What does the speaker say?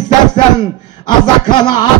İstersen Azakana.